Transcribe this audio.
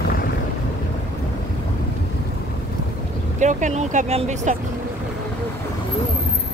Creo que nunca me han visto aquí.